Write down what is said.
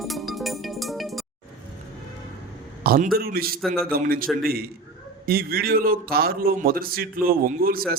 అందరూ నిశ్చితంగా గమనించండి. ఈ వీడియోలో కారులో మొదటి సీట్లో ఒంగోలు.